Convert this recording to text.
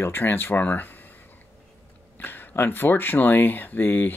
Transformer. Unfortunately, the